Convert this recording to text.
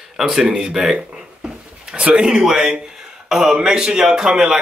I'm sending these back. So anyway, make sure y'all comment, like,